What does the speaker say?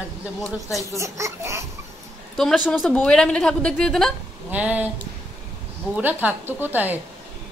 Motor cycle. তোমরা সমস্ত বউয়েরা মিলে ঠাকুর দেখতে যেতে না? হ্যাঁ, বউরা থাকতো কোথায়?